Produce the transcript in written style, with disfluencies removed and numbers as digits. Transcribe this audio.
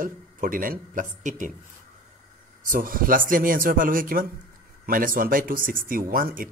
49 plus 18. So lastly আমি answer পালোগৈ কিমান? -1 by 2, 61।